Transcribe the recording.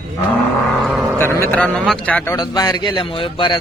तर मित्रांनो, मागच्या आठवड्यात बाहेर गेल्यामुळे बऱ्याच.